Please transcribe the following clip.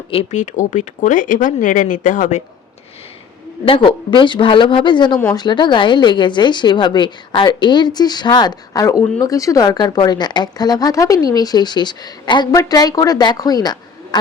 এপিট ওপিট করে এবার নেড়ে নিতে হবে। দেখো বেশ ভালোভাবে যেন মশলাটা গায়ে লেগে যায় সেভাবে। আর এর যে স্বাদ, আর অন্য কিছু দরকার পড়ে না। এক থালা ভাত হবে নিমেষেই শেষ। একবার ট্রাই করে দেখোই না।